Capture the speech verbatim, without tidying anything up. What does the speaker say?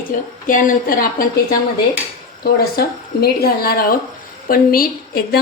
त्यानंतर आपण त्याच्यामध्ये थोडंसं मीठ घालणार आहोत, पण मीठ एकदम.